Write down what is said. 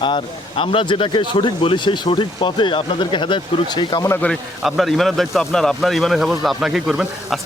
আর আমরা যেটাকে সঠিক বলি সেই সঠিক পথে আপনাদেরকে হেদায়েত করুক, সেই কামনা করে আপনার ইমানের দায়িত্ব আপনার, আপনার ইমানের হেফাজত আপনাকেই করবেন।